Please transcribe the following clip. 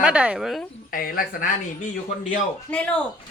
มาได้บ่ ไอ้ลักษณะนี่มีอยู่คนเดียว ในโลก